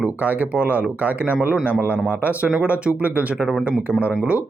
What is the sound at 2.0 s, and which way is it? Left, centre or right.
Speech, right.